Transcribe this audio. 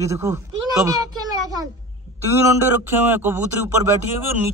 ये देखो, 3 अंडे रखे मेरा ख्याल। 3 अंडे रखे हुए हैं। कबूतरी ऊपर बैठी हुई है और नीचे।